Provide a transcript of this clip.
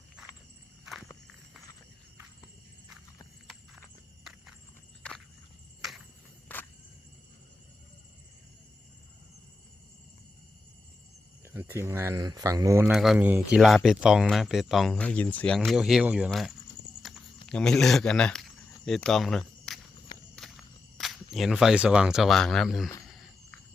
ส่วนทีมงานฝั่งนู้นนะก็มีกีฬาเปตองนะเปตองได้ยินเสียงเฮี้ยวเฮี้ยวๆอยู่นะ ยังไม่เลิกกันนะเปตองนะ เห็นไฟสว่างสว่างๆนะครับ